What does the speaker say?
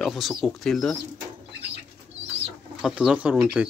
قفص الكوكتيل ده حط ذكر وانتيتين.